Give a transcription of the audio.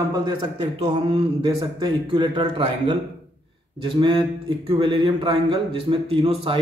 example दे सकते हैं तो हम दे सकते हैं इक्विलेटरल ट्रायंगल, जिसमें इक्विवेलेरियम ट्रायंगल, जिसमें तीनों